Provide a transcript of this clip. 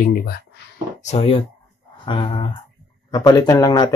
Di ba? So, yun. Papalitan lang natin.